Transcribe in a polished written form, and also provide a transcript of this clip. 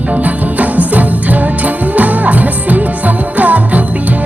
สิเธอถึงว่านะสิสงกรานต์ทั้งปี